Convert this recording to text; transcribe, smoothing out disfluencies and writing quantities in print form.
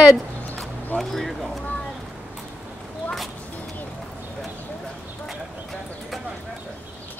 Watch where you're going.